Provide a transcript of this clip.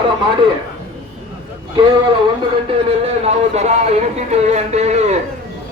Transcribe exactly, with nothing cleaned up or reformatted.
ಮಾಡಿ ಕೇವಲ ಒಂದು ಗಂಟೆಯಲ್ಲೇ ನಾವು ದರ ಇಳಿಸಿದ್ದೇವೆ ಅಂತ ಹೇಳಿ.